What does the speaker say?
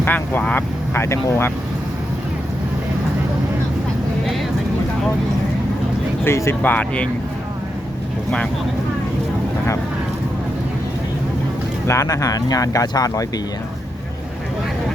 ข้างขวาขายแตงโมครับ 40 บาทเอง ถูกมาก นะครับ ร้านอาหารงานกาชาด100 ปีครับ